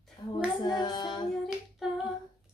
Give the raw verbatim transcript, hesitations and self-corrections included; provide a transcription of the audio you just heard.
That was uh, Señorita.